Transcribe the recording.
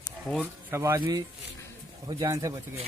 और सब आदमी बहुत जान से बच गए।